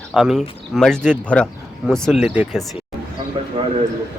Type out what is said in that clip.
আমি মসজিদ ভরা মুসল্লি দেখেছি।